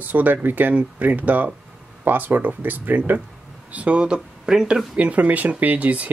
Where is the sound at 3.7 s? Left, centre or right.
Right.